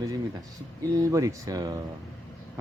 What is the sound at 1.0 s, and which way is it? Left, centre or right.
Speech, centre.